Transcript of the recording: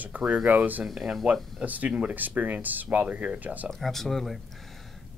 A career goes and what a student would experience while they're here at Jessup. Absolutely.